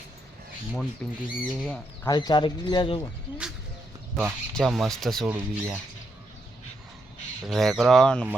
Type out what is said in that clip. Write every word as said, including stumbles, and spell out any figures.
Moon Pinky જઈએ, ખાલી ચાર એક લેવા જવું. ચા મસ્ત છોડવી રેકરો.